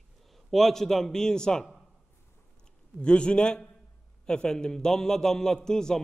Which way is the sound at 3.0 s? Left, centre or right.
Left.